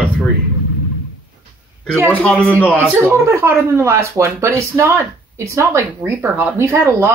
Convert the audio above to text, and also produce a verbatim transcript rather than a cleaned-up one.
Three. Because it was hotter than the last one. It's a little bit hotter than the last one, but it's not. It's not like Reaper hot. We've had a lot.